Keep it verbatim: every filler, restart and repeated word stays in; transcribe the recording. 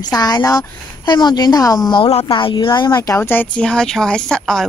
晒咯。希望轉頭唔好落大雨啦，因為狗仔只可以坐喺室外。